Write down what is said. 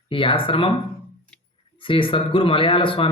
ఈ ఆశ్రమం శ్రీ సద్గురు మలయాళ స్వామి.